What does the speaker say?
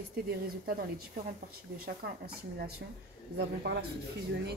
Testé des résultats dans les différentes parties de chacun en simulation. Nous avons par la suite fusionné.